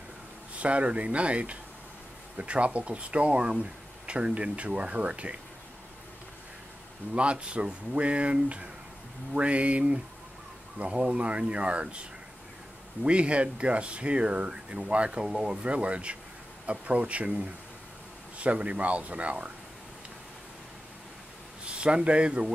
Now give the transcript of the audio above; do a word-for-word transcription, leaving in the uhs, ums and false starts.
Saturday night, the tropical storm turned into a hurricane. Lots of wind, rain, the whole nine yards. We had gusts here in Waikoloa Village approaching seventy miles an hour. Sunday, the